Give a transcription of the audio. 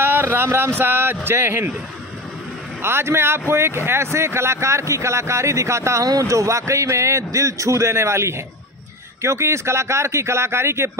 राम राम सा, जय हिंद। आज मैं आपको एक ऐसे कलाकार की कलाकारी दिखाता हूं जो वाकई में दिल छू देने वाली है, क्योंकि इस कलाकार की कलाकारी के।